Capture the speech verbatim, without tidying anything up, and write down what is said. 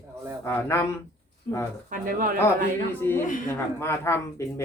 อ่านำอ่า คันได้ว่าแล้ว ท่อ อะไรเนาะ พี วี ซี นะครับมาทำเป็น